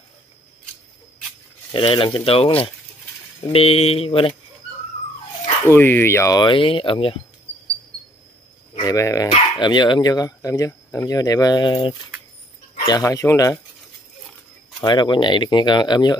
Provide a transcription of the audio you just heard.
Ở đây làm sinh tố nè. Baby qua đây. Ui giỏi, ôm vô. Để ba ôm vô, ôm vô con, ôm vô, ôm vô để ba cho hỏi xuống đã. Hỏi đâu có nhảy được nha con, ôm vô.